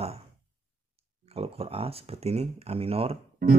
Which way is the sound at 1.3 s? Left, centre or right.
Right.